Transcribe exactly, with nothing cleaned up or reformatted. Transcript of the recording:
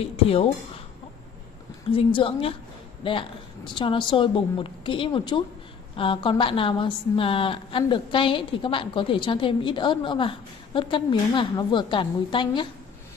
Bị thiếu dinh dưỡng nhé. Đây ạ, cho nó sôi bùng một kỹ một chút. À, còn bạn nào mà mà ăn được cay ấy, thì các bạn có thể cho thêm ít ớt nữa vào, ớt cắt miếng vào, nó vừa cản mùi tanh nhé.